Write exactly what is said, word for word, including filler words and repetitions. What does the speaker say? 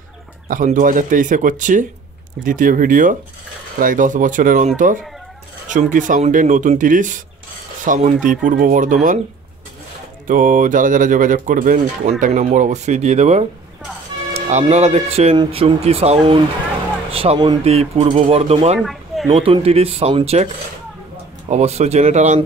এখন দু হাজার তেইশে করছি দ্বিতীয় ভিডিও, প্রায় দশ বছরের অন্তর। চুমকি সাউন্ডের নতুন তিরিশ, সামন্তী, পূর্ব বর্ধমান। তো যারা যারা যোগাযোগ করবেন কন্ট্যাক্ট নম্বর অবশ্যই দিয়ে দেবো। আপনারা দেখছেন চুমকি সাউন্ড, সামন্তী, পূর্ব বর্ধমান, নতুন তিরিশ সাউন্ড চেক। অবশ্যই জেনারেটার আনতে।